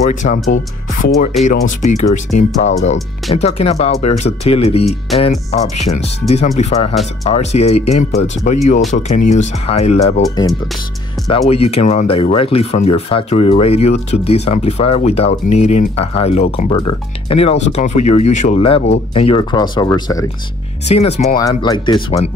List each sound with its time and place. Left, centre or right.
0.1 s speech: left
21.4 s speech: centre